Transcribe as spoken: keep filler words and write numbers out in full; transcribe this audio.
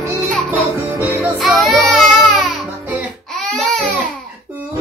一歩踏み出そう。前前。